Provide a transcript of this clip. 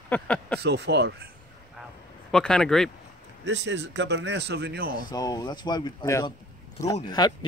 So far. Wow. What kind of grape? This is Cabernet Sauvignon. So that's why I don't prune it.